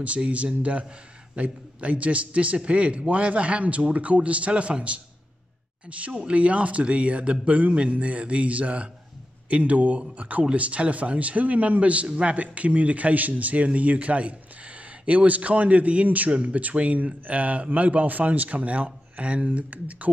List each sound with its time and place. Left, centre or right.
0.0 s a man's voice: right
5.9 s a man's voice: right